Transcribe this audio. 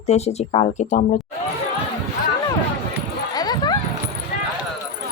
এসেছি। কালকে তো আমরা।